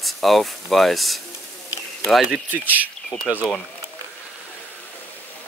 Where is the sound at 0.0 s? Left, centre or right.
Centre.